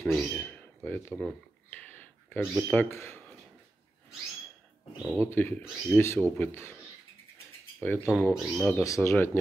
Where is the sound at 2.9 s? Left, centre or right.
Left.